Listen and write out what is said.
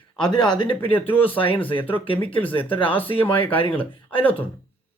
അതിന്റെ പിന്നെ എത്രയോ സയൻസ്, എത്രയോ കെമിക്കൽസ്, എത്ര രാഷ്ട്രീയമായ കാര്യങ്ങൾ അതിനകത്തുണ്ട്.